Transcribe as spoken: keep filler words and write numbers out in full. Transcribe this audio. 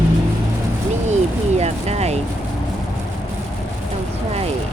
นี่ที่อยากได้ ต้องใช่